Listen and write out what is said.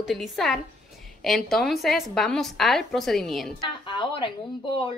Utilizar. Entonces vamos al procedimiento. Ahora en un bol.